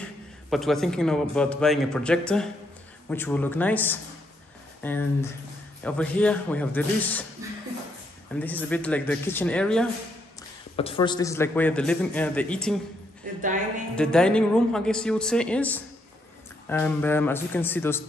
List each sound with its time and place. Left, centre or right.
0.5 s a man's voice: centre
8.4 s a man's voice: centre
10.8 s a man's voice: centre
13.9 s a man's voice: centre